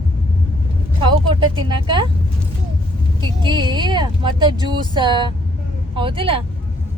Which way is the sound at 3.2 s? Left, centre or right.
Centre.